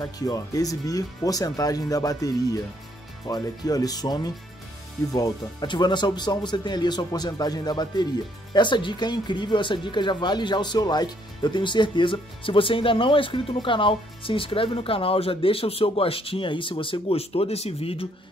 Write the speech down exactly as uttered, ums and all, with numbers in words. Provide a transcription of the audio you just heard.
Aqui, ó, exibir porcentagem da bateria. Olha aqui, ó, ele some e volta. Ativando essa opção, você tem ali a sua porcentagem da bateria. Essa dica é incrível, essa dica já vale já o seu like, eu tenho certeza. Se você ainda não é inscrito no canal, se inscreve no canal, já deixa o seu gostinho aí se você gostou desse vídeo.